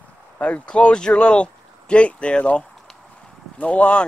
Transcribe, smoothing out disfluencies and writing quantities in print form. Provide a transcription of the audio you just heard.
I closed your little gate there, though. No longer.